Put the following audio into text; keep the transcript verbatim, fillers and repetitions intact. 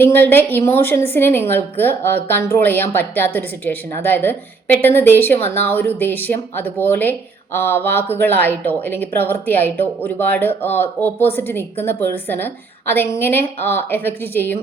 നിങ്ങളുടെ ഇമോഷൻസിനെ നിങ്ങൾക്ക് കൺട്രോൾ ചെയ്യാൻ പറ്റാത്തൊരു സിറ്റുവേഷൻ. അതായത് പെട്ടെന്ന് ദേഷ്യം വന്ന ആ ഒരു ദേഷ്യം അതുപോലെ വാക്കുകളായിട്ടോ അല്ലെങ്കിൽ പ്രവൃത്തിയായിട്ടോ ഒരുപാട് ഓപ്പോസിറ്റ് നിൽക്കുന്ന പേഴ്സണ് അതെങ്ങനെ എഫക്റ്റ് ചെയ്യും.